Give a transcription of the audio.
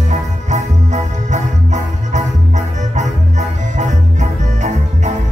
(no speech)